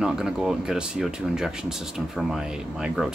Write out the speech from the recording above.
Not going to go out and get a CO2 injection system for my grow.